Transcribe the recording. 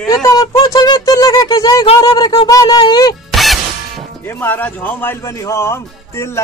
ये तो हमर पूछल में तेल लगा के जाई घर हमरा के बा नहीं। ए महाराज, हम आइल बनी, हम तेल।